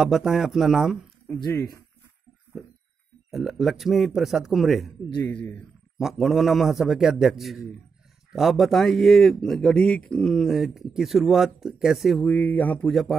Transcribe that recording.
आप बताएं अपना नाम। जी। लक्ष्मी प्रसाद कुमरे। जी जी। गोंडवाना महासभा के अध्यक्ष। जी। तो आप बताएं ये गढ़ी की शुरुआत कैसे हुई, यहाँ पूजा पाठ।